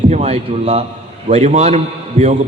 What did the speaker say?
ലഭ്യമായിട്ടുള്ള വരുമാനം ഉപയോഗ.